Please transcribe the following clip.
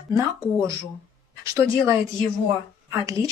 на кожу, что делает его отличным.